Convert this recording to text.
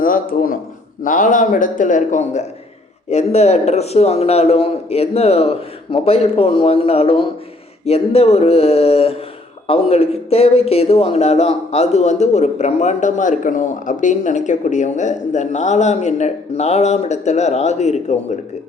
தான் தோணும். நாலாம் இடத்துல இருக்கவங்க எந்த ட்ரெஸ்ஸு வாங்கினாலும், எந்த மொபைல் ஃபோன் வாங்கினாலும், எந்த ஒரு அவங்களுக்கு தேவைக்கு எது வாங்கினாலும் அது வந்து ஒரு பிரம்மாண்டமாக இருக்கணும் அப்படின்னு நினைக்கக்கூடியவங்க இந்த நாலாம் இடத்துல ராகு இருக்கவங்களுக்கு.